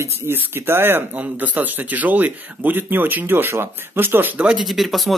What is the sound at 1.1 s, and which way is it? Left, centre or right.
Speech, right.